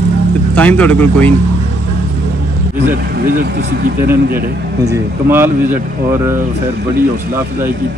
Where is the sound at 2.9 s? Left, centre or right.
Right.